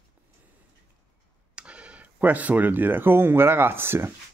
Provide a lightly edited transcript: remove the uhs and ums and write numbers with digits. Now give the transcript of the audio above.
Questo voglio dire. Comunque, ragazzi,